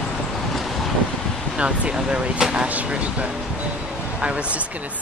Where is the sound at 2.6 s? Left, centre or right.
Right.